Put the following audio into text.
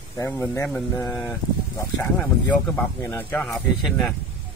Để mình đem mình gọt sẵn là mình vô cái bọc này nè cho hợp vệ sinh nè.